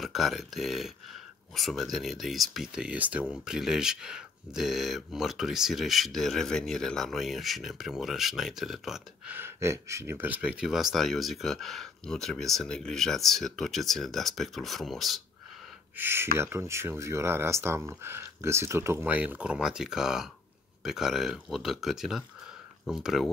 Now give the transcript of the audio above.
Încercare de o sumedenie de ispite, este un prilej de mărturisire și de revenire la noi înșine, în primul rând și înainte de toate. Și din perspectiva asta, eu zic că nu trebuie să neglijați tot ce ține de aspectul frumos. Și atunci înviorarea asta am găsit-o tocmai în cromatica pe care o dă cătina, împreună.